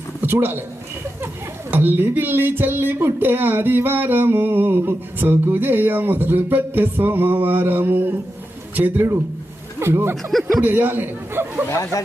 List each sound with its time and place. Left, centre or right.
0.2 s speech: right
1.7 s a man's voice: right
11.7 s speech: left